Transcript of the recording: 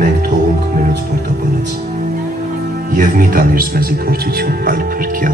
Մենք թողումք մերոց պարտապանաց։ Եւ մի՛ տանիր զմեզ ի փորձութիւն, այլ փրկեա։